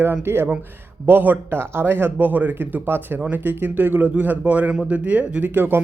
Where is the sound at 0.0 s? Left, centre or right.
Right.